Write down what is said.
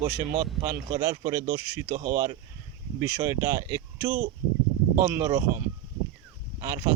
বসে মদ পান করার পরে ধর্ষিত হওয়ার বিষয়টা একটু অন্যরকম। আর।